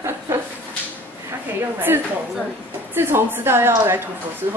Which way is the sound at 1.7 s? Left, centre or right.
Right.